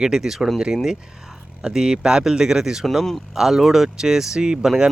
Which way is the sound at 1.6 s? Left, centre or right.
Centre.